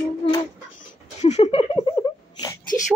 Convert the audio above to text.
T'es.